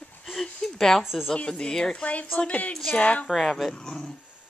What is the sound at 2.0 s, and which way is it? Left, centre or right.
Speech, left.